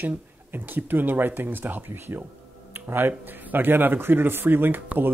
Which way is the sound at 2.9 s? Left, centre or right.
Right.